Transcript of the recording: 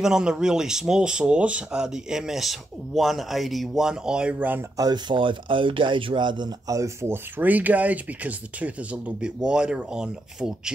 Even on the really small saws, the MS181, I run 050 gauge rather than 043 gauge because the tooth is a little bit wider on full.